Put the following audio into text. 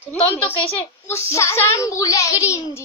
Tonto que dice Muzan Grindi.